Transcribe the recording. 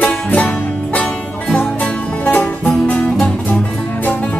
(no speech)